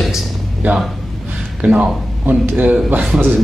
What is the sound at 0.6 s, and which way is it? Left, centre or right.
Speech, right.